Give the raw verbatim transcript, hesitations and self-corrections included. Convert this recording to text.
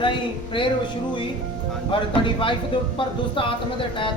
ہی پریئر شروع ہوئی اور تہاڈی وائف دے اپر دشٹ آتما دے اٹیک۔